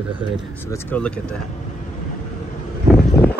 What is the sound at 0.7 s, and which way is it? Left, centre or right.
Speech, centre.